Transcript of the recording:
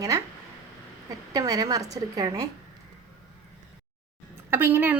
ഇങ്ങനെ അറ്റം വരെ മറിച്ചെടുക്കുകയാണേ. അപ്പോൾ ഇങ്ങനെയാണ്.